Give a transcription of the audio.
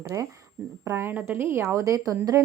ಪ್ರಯಾಣದಲ್ಲಿ ಯಾವುದೇ ತೊಂದರೆ.